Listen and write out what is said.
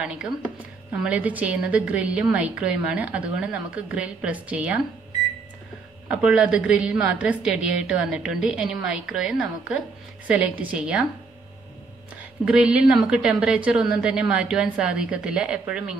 കാണിക്കും. നമ്മളിത് ചെയ്യുന്നത് ഗ്രില്ലും മൈക്രോയുമാണ്. അതുകൊണ്ട് നമുക്ക് ഗ്രിൽ പ്രസ് ചെയ്യാം. അപ്പോൾ അത് ഗ്രില്ലിൽ മാത്രം സ്റ്റഡി ആയിട്ട് വന്നിട്ടുണ്ട്. ഇനി മൈക്രോയും നമുക്ക് സെലക്ട് ചെയ്യാം. ഗ്രില്ലിൽ നമുക്ക് ടെമ്പറേച്ചർ ഒന്നും തന്നെ മാറ്റുവാൻ സാധിക്കത്തില്ല. എപ്പോഴും.